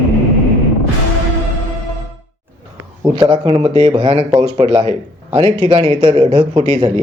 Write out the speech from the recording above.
उत्तराखंडमध्ये भयानक पाऊस पडला आहे. अनेक ठिकाणी तर ढगफुटी झाली.